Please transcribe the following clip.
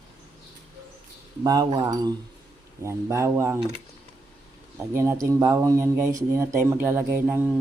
Bawang. Yan, bawang. Lagyan natin bawang yan, guys. Hindi na tayo maglalagay ng